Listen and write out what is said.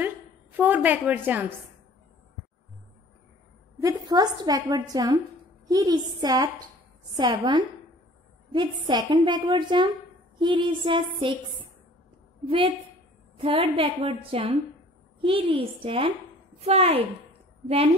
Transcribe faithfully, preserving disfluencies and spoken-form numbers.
Four backward jumps. With first backward jump, he reached at seven. With second backward jump, he reached at six. With third backward jump, he reached at five. When